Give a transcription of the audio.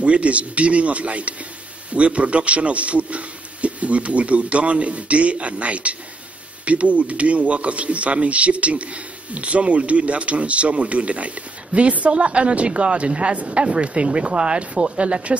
Where there's beaming of light, where production of food will be done day and night. People will be doing work of farming, shifting. Some will do in the afternoon, some will do in the night. The solar energy garden has everything required for electricity.